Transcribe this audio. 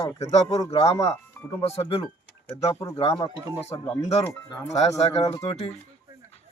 పెద్దాపూర్ గ్రామ కుటుంబ సభ్యులు, పెద్దాపూర్ గ్రామ కుటుంబ సభ్యులు అందరూ సహాయ సహకారాలతోటి.